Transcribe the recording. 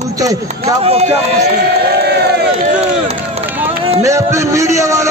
पूछते कि आपको क्या मुश्किल। मैं अपने मीडिया वालों।